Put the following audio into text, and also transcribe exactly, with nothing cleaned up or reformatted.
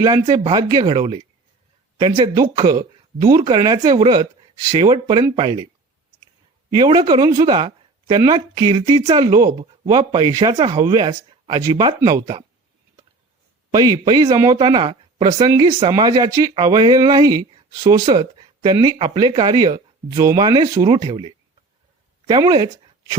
महिलांचे भाग्य घडवले. त्यांचे दुःख दूर करण्याचे व्रत शेवटपर्यंत पाळले. एवढं करून सुद्धा त्यांना कीर्तीचा लोभ वा पैशाचा हव्यास अजिबात नव्हता. पै पै जमवताना प्रसंगी समाजाची अवहेलनाही सोसत त्यांनी आपले कार्य जोमाने सुरू ठेवले. त्यामुळेच.